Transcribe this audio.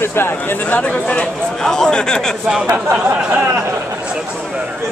Back in another minute.